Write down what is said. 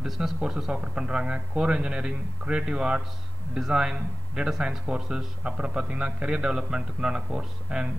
Business courses offer பண்ணுறாங்க. Core engineering, creative arts, design, data science courses, அப்புறம் பார்த்தீங்கன்னா career டெவலப்மெண்ட்டுக்குண்டான course and.